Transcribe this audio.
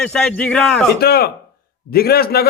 Digras. मित्र, दिग्रस नगर.